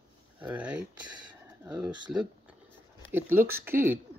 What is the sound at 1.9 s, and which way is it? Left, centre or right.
Speech, centre.